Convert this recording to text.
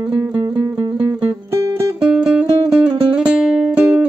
(no speech)